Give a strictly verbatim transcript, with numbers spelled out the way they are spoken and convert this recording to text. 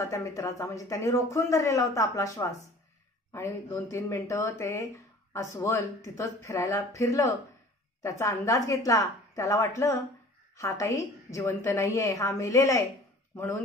त्या मित्राचा, म्हणजे त्यांनी रोखून धरलेला होता आपला श्वास. आणि दोन तीन मिनटं ते अस्वल तिथंच फिरायला फिरलं, त्याचा अंदाज घेतला, त्याला वाटलं हा काही जिवंत नाही आहे, हा मेलेला आहे, म्हणून.